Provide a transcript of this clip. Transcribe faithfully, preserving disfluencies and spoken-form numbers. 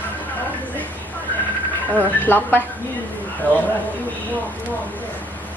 เออ ล็อกไป ลงแล้ว